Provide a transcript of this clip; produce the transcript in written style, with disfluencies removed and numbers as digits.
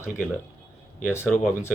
केलं. या सर्व बाबींचा.